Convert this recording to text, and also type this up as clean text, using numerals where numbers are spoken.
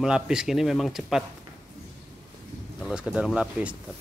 Melapis gini memang cepat kalau sekedar melapis.